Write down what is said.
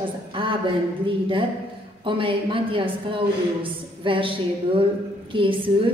Az Abendliedet, amely Matthias Claudius verséből készült.